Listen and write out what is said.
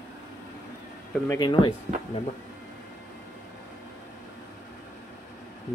Doesn't make any noise, remember?